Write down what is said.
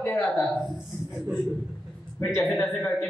दे रहा था। फिर जैसे तैसे करके।